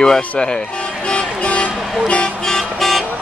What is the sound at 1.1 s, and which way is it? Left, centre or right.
Vehicle, left.